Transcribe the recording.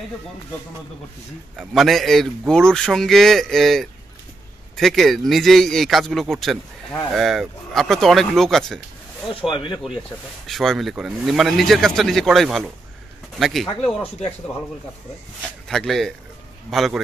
এই যে গরুর যত্ন যত্ন করতেছি। মানে এই গরুর সঙ্গে থেকে নিজেই এই কাজগুলো করছেন। হ্যাঁ। আপনার তো অনেক লোক আছে। ও সবাই মিলে করি একসাথে। সবাই মিলে করেন, মানে নিজের কাজটা নিজে করাই ভালো নাকি? থাকলে ওরা শুধু একসাথে ভালো করে কাজ করে। থাকলে ভালো করে।